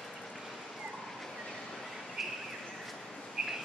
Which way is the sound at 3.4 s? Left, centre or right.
Right.